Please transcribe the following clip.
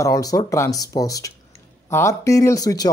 Are also transposed. Arterial switch.